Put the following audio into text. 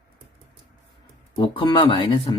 5, 마이너스 3.